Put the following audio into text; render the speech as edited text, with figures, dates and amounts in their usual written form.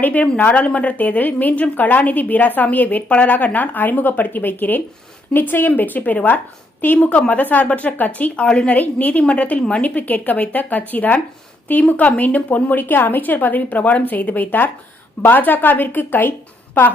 நடைபெறும் நாடாளுமன்ற தேர்தலில் மீண்டும் கலாநிதி வீராசாமியை வேட்பாளராக நான் அறிமுகப்படுத்தி வைக்கிறேன். நிச்சயம் வெற்றி பெறுவார். திமுக மதசார்பற்ற கட்சி. ஆளுநரை நீதிமன்றத்தில் மன்னிப்பு கேட்க வைத்த கட்சிதான் திமுக. மீண்டும் பொன்முடிக்கு அமைச்சர் பதவி பிரமாணம் செய்து வைத்தார். பாஜகவிற்கு கை.